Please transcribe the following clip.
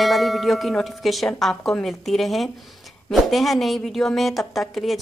वाली वीडियो की नोटिफिकेशन आपको मिलती रहे। मिलते हैं नई वीडियो में, तब तक के लिए।